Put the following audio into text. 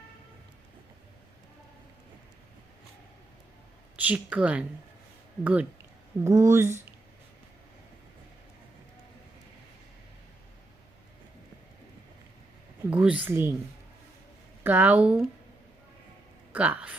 Chicken. Good. Goose. Goosling. Cow. Calf.